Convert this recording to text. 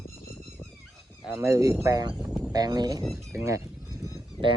มาดูอีกแปลง แปลงนี้เป็นไง แปลง